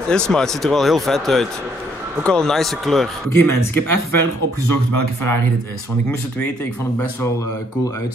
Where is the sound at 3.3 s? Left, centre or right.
Left.